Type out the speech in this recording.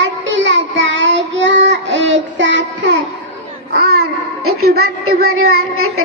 दिलाता है कि वह एक साथ है और एक बाटी परिवार के।